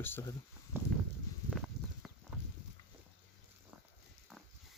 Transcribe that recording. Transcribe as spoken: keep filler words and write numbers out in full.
Gösterelim.